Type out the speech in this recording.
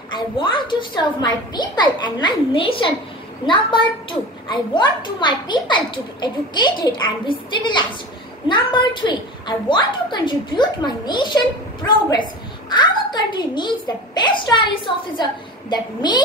I want to serve my people and my nation. Number 2, I want to my people to be educated and be civilized. Number 3, I want to contribute my nation progress. Our country needs the best IAS officer that make